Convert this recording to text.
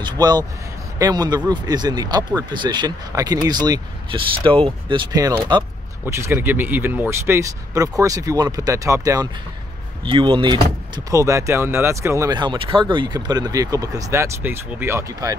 As well. And when the roof is in the upward position, I can easily just stow this panel up, which is going to give me even more space. But of course, if you want to put that top down, you will need to pull that down. Now that's going to limit how much cargo you can put in the vehicle because that space will be occupied.